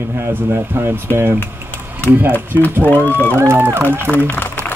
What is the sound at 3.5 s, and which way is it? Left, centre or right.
Speech, right.